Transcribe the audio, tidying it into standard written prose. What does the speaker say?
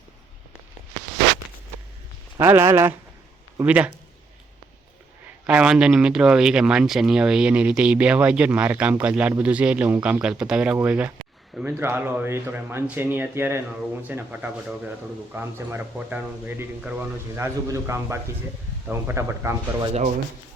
હાલ હાલ હાલ, ઊભી થા. કાંઈ વાંધો નહીં મિત્રો, હવે એ કંઈ માનશે નહીં. હવે એની રીતે એ બેહવા ગયો ને મારે કામકાજ લાટ બધું છે, એટલે હું કામકાજ પતાવી રાખું ભેગા. મિત્રો હાલો, હવે એ તો કંઈ માનશે નહીં અત્યારે ને. હવે હું છે ને ફટાફટ, હવે થોડું કામ છે મારે, ફોટાનું એડિટિંગ કરવાનું છે, આજુ બધું કામ બાકી છે, તો હું ફટાફટ કામ કરવા જાઉં હવે.